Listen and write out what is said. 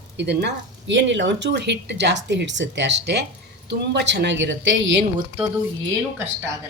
ಇದನ್ನು ಏನಿಲ್ಲ, ಒಂಚೂರು ಹಿಟ್ಟು ಜಾಸ್ತಿ ಹಿಡಿಸುತ್ತೆ ಅಷ್ಟೇ. ತುಂಬ ಚೆನ್ನಾಗಿರುತ್ತೆ. ಏನು ಒತ್ತೋದು ಏನೂ ಕಷ್ಟ ಆಗಲ್ಲ.